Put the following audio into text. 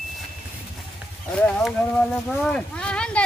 अरे आओ घर वाले को। हाँ।